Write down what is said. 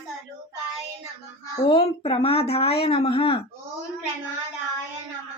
స్వరూపాయ నమః. ఓం ప్రమాదాయ నమః. ఓం ప్రమాదాయ నమః.